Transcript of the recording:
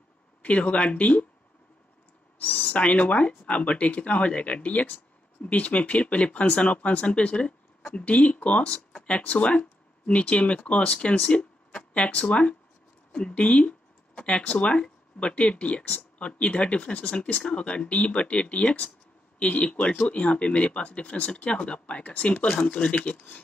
फिर होगा D sign Y अब बटे कितना हो जाएगा डी एक्स, बीच में फिर पहले function of function पे चले D cos x Y, नीचे में cos cancel x y d x y बटे डी एक्स, और इधर डिफ्रेंशिएशन किसका होगा डी बटे d x is equal to, यहाँ पे मेरे पास डिफ्रेंशिएशन क्या होगा पाई का। सिंपल हम तो देखिए।